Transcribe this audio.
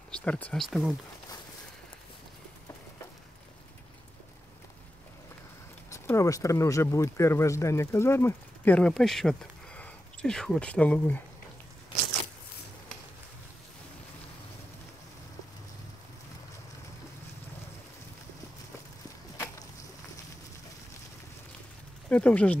С торца столовую. С правой стороны уже будет первое здание казармы, первое по счету. Здесь вход в столовую. Это уже